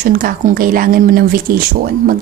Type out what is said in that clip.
Ka kung kailangan mo ng vacation.